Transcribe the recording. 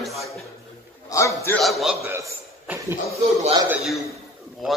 Dude, I love this. I'm so glad that you.